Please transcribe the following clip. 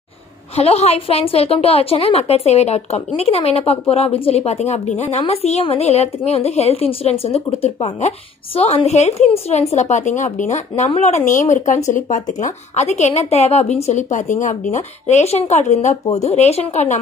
Hello hi friends, welcome to our channel makkalsevai.com. இன்றைக்கி நம்ம என்ன பார்க்க போகிறோம் அப்படின்னு சொல்லி பார்த்தீங்க அப்படின்னா, நம்ம சிஎம் வந்து எல்லாத்துக்குமே வந்து ஹெல்த் இன்சூரன்ஸ் வந்து கொடுத்துருப்பாங்க. ஸோ அந்த ஹெல்த் இன்சூரன்ஸில் பார்த்தீங்க அப்படின்னா நம்மளோட நேம் இருக்கான்னு சொல்லி பார்த்துக்கலாம். அதுக்கு என்ன தேவை அப்படின்னு சொல்லி பார்த்தீங்க அப்படின்னா ரேஷன் கார்டு இருந்தால் போதும். Ration card